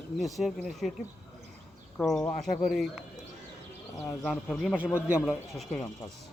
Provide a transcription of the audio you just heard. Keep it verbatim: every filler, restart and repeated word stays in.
নিয়েছি ইনিশিয়েটিভ। তো আশা করি ফেব্রুয়ারি মাসের মধ্যে আমরা শেষ করলাম কাজ।